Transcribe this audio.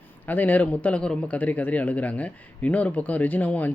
அதே நேரம் முத்தழகும் ரொம்ப கதறி கதறி அழுகுறாங்க. இன்னொரு பக்கம் ரெஜினாவும்.